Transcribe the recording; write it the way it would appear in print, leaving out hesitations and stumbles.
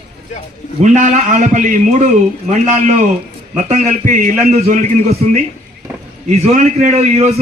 గుండాల, ఆళ్లపల్లి ఈ 3 మండలాల్లో మొత్తం కలిపి ఇల్లందు జోనల్ కిందకి వస్తుంది. ఈ జోనల్ క్రీడ ఈరోజు.